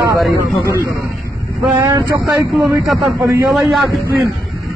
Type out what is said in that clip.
बहन चो कई किलोमीटर तक पड़ी है भाई यहाँ की ट्रेन।